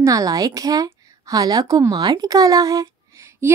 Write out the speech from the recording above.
नालायक है, हाला को मार निकाला है।